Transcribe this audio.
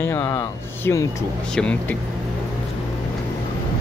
姓朱，姓丁。